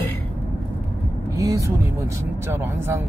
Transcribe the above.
이예수님은 진짜로 항상.